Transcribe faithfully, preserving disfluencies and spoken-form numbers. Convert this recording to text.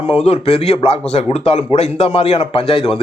நம்ம வந்து ஒரு பெரிய பிளாக் பஸ்டர் கொடுத்தாலும் கூட இந்த மாதிரியான பஞ்சாயத்து வந்து.